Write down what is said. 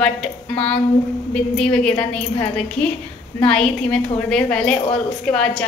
But मांग बिंदी वगैरह नहीं भर रखी। नहाई थी मैं थोड़ी देर पहले और उसके बाद।